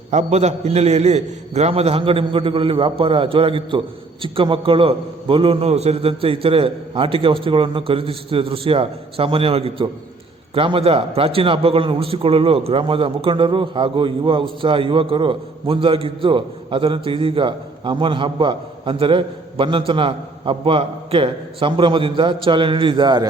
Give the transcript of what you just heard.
ಹಬ್ಬದ ಹಿನ್ನೆಲೆಯಲ್ಲಿ ಗ್ರಾಮದ ಅಂಗಡಿ ಮುಂಗಟ್ಟುಗಳಲ್ಲಿ ವ್ಯಾಪಾರ ಜೋರಾಗಿತ್ತು. ಚಿಕ್ಕ ಮಕ್ಕಳು ಬಲೂನು ಸೇರಿದಂತೆ ಇತರೆ ಆಟಿಕೆ ವಸ್ತುಗಳನ್ನು ಖರೀದಿಸುತ್ತಿದ್ದ ದೃಶ್ಯ ಸಾಮಾನ್ಯವಾಗಿತ್ತು. ಗ್ರಾಮದ ಪ್ರಾಚೀನ ಹಬ್ಬಗಳನ್ನು ಉಳಿಸಿಕೊಳ್ಳಲು ಗ್ರಾಮದ ಮುಖಂಡರು ಹಾಗೂ ಯುವ ಉತ್ಸಾಹ ಯುವಕರು ಮುಂದಾಗಿದ್ದು, ಅದರಂತೆ ಇದೀಗ ಅಮ್ಮನ ಹಬ್ಬ ಅಂದರೆ ಬನ್ನಂತನ ಹಬ್ಬಕ್ಕೆ ಸಂಭ್ರಮದಿಂದ ಚಾಲನೆ ನೀಡಿದ್ದಾರೆ.